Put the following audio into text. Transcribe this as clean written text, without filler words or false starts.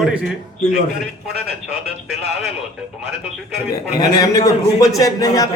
સ્વીકારવી જ પડે ને, 6/10 પહેલા આવેલો છે તો મારે તો સ્વીકારવી જ પડે. અને એમને કોઈ પ્રૂફ જ સાહેબ નહીં આપે.